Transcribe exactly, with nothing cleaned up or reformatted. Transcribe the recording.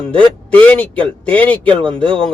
வந்து தேனீக்கள் தேனீக்கள் வந்து உங்க.